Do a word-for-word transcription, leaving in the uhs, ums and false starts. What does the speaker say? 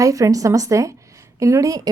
Hi friends, ನಮಸ್ತೆ. ಇಲ್ಲಿ ನೋಡಿ.